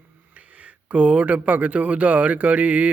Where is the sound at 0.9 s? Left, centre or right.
Right.